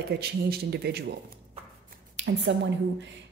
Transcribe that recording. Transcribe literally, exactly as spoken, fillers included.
Like a changed individual and someone who